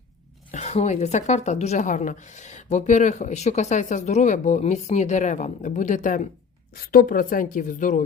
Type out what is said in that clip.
Ой, ця карта дуже гарна. Во-первых, що касається здоров'я, бо міцні дерева, будете 100% здорові.